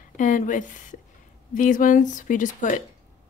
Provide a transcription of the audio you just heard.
And with these ones, we just put